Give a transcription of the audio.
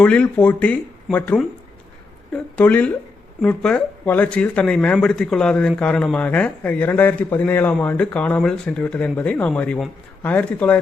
தொழில் போட்டி மற்றும் தொழில்நுட்ப வளர்ச்சியில் தன்னை மேம்படுத்திக் கொள்ளாததன் காரணமாக 2017ஆம் ஆண்டு காணாமல் சென்றுவிட்டது என்பதை நாம் அறிவோம். 1900.